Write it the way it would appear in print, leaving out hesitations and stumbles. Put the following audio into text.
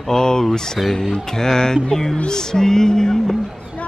Oh, say, can you see?